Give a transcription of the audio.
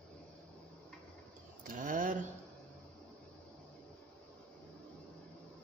Bentar.